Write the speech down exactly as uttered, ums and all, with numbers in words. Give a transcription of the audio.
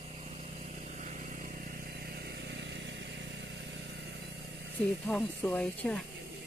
สีทองสวยเชียว